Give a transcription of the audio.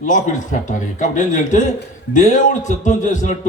లోకం విడిచిపెట్టాలి. కాబట్టి ఏం చేయాలంటే దేవుడు సిద్ధం చేసినట్టు.